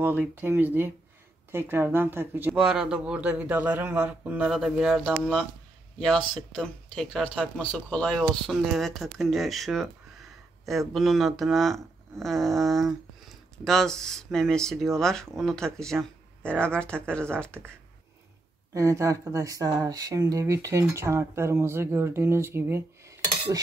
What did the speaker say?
Ovalayıp temizleyip tekrardan takacağım. Bu arada burada vidalarım var. Bunlara da birer damla yağ sıktım. Tekrar takması kolay olsun diye ve takınca şu bunun adına gaz memesi diyorlar. Onu takacağım. Beraber takarız artık. Evet arkadaşlar, şimdi bütün çanaklarımızı gördüğünüz gibi.